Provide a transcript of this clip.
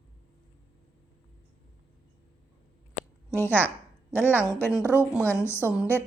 นี่ค่ะ ด้านหลังเป็นรูปเหมือนสมเด็จ